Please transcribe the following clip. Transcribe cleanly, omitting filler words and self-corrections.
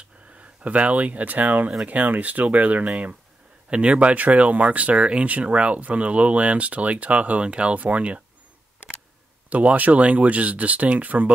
A valley, a town, and a county still bear their name. A nearby trail marks their ancient route from the lowlands to Lake Tahoe in California. The Washoe language is distinct from